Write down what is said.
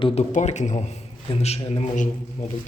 До паркінгу. Єдине, що я не можу, мабуть,